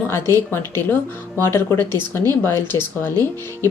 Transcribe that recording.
అదే క్వాంటిటీలో వాటర్ కూడా తీసుకొని బాయిల్ చేసుకోవాలి.